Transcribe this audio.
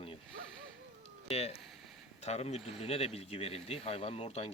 Tarım Müdürlüğü'ne de bilgi verildi. Hayvanın oradan